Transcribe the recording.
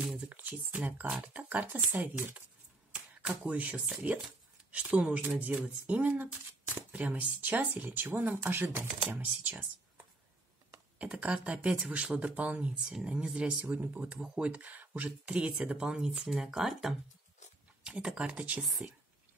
Заключительная карта. Карта «Совет». Какой еще совет? Что нужно делать именно прямо сейчас или чего нам ожидать прямо сейчас? Эта карта опять вышла дополнительно. Не зря сегодня вот выходит уже третья дополнительная карта. Это карта «Часы».